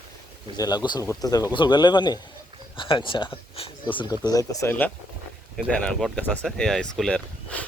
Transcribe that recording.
জেলা গোসল করতে যাবো, গোসল করলে মানে আচ্ছা গোসল করতে যাইতে চাইলা। দেখেন আর বট গাছ আছে এই স্কুলের।